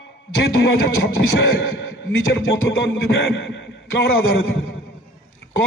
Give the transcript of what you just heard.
যে 2026-এ নিজের মতদান দিবেন, কার আধারে দিবেন?